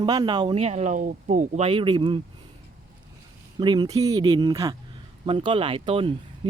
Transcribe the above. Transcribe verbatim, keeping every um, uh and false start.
บ้านเราเนี่ยเราปลูกไว้ริม ริมที่ดินค่ะ มันก็หลายต้น